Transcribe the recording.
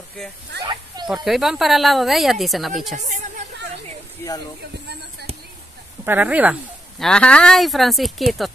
Porque hoy van para el lado de ellas, dicen las bichas. Para arriba. Ay, Francisquito.